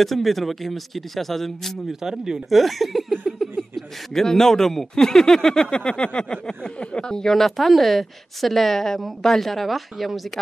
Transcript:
የትም ቤት ነው በቃ ይሄ መስጊድ ሲያሳዝን የሚሉት አይደል? እንዲሆነ ግን ነው ደግሞ። ዮናታን፣ ስለ ባልደረባ የሙዚቃ